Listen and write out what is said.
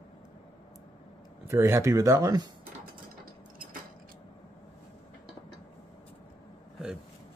Very happy with that one.